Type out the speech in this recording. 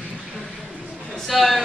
So.